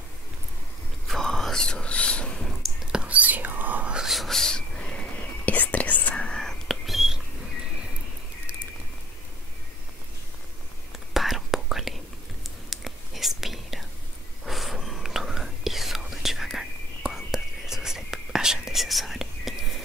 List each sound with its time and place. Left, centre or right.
1.0 s whispering: centre
2.9 s whispering: centre
4.0 s whispering: centre
10.9 s whispering: centre